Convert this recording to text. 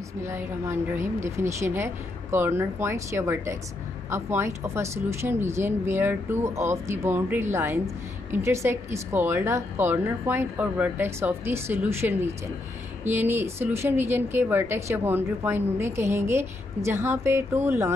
बिस्मिल्लाहिर्रहमानिर्रहीम। डेफिनेशन है corner points या vertex. A point of a solution region where two of the boundary lines intersect is called a corner point or vertex of the solution region. यानी solution reason के vertex या boundary point उन्हें कहेंगे जहाँ पे to.